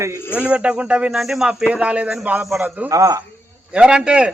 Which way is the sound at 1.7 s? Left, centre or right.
Right.